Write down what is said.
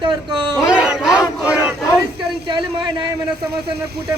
వరకు పరిష్కరించాలి మా న్యాయమైన సమస్యలను కూటమి.